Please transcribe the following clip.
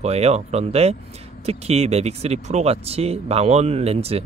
거예요. 그런데 특히 매빅 3 프로 같이 망원 렌즈,